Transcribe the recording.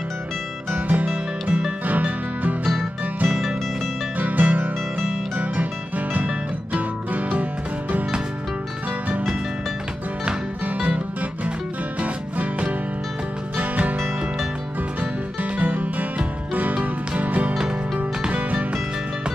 (no speech)